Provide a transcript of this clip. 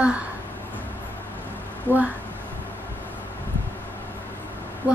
W.